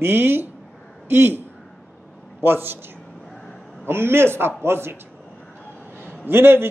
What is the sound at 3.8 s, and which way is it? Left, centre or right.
Speech, right.